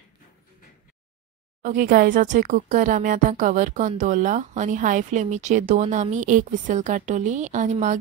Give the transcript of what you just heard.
Okay guys, आतां cooker आमी आतां कवर करून दवरला आनी हाय फ्लेमीचेर 2 आमी एक विसल काडटली आनी मागीर.